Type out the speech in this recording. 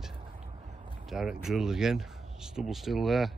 Direct drilled again, stubble still there.